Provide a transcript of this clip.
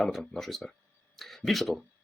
Діаметром нашої сфери. Більше того,